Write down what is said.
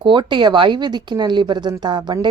ಕೋಟೆಯ ವಾಯುವ್ಯ ದಿಕ್ಕಿನಲ್ಲಿ ಬರೆದಂತಹ ಬಂಡೆ.